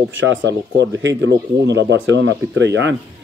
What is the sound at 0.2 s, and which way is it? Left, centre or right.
Speech, right.